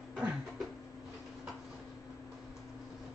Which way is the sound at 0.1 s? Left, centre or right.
Centre.